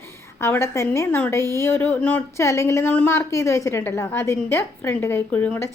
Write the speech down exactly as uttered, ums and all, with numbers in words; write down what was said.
അവിടെ തന്നെ നമ്മുടെ ഈ ഒരു നോച്ച് അല്ലെങ്കിൽ നമ്മൾ മാർക്ക് ചെയ്ത് വെച്ചിട്ടുണ്ടല്ലോ, അതിന്റെ ഫ്രണ്ട് കൈക്കുഴിയും കൂടെ.